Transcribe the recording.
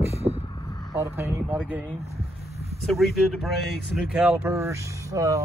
A lot of pain, a lot of gain. So redid the brakes, new calipers.